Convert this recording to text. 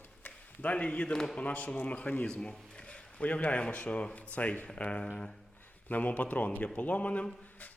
Далі їдемо по нашому механізму. Уявляємо, що цей пневмопатрон є поломаним.